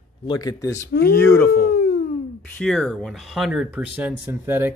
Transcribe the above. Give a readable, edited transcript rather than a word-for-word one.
Look at this beautiful, pure 100% synthetic.